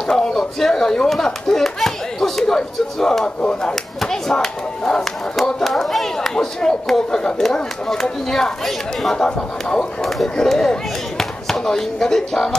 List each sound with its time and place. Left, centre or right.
0.0 s speech: centre
3.3 s speech: left
4.0 s speech: centre